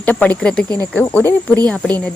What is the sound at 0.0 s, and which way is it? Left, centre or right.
Speech, left.